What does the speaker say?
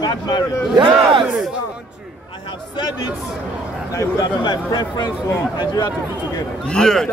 Bad marriage. Yes. I have said it that it would have been my preference for Nigeria to be together. Yeah.